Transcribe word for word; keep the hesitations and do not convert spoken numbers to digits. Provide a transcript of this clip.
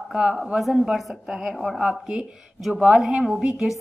आपका वज़न बढ़ सकता है और आपके जो बाल हैं वो भी गिर।